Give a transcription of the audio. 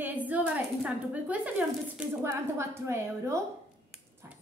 Preso, vabbè, intanto per questo abbiamo speso 44 euro. Cioè,